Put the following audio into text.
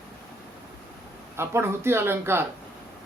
आपण होती अलंकार.